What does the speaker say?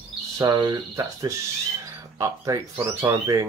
So that's this update for the time being.